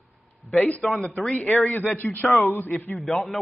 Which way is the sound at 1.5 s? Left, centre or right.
Left.